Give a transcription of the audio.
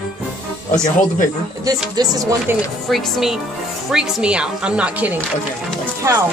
Okay, hold the paper. This is one thing that freaks me out. I'm not kidding. Okay. How?